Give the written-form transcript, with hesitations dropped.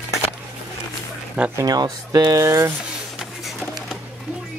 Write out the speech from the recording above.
Nothing else there.